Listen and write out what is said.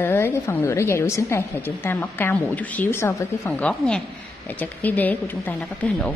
Tới cái phần nửa đôi giày đối xứng này thì chúng ta móc cao mũi chút xíu so với cái phần gót nha, để cho cái đế của chúng ta nó có cái hình.